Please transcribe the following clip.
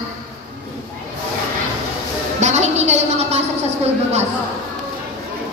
Baka hindi kayo makapasok sa school bukas.